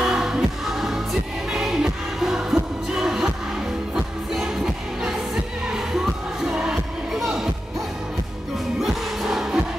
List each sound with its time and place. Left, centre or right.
0.0 s music: centre
8.7 s music: centre